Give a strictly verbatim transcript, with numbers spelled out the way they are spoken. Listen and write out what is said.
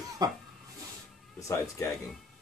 Besides gagging.